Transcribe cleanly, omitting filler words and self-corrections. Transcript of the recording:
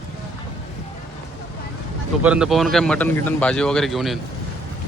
तोपर्यंत पवन काय मटन गिटन भाजी वगैरे घेऊन येईल.